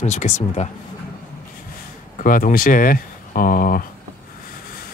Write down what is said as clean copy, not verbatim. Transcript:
좋겠습니다. 그와 동시에.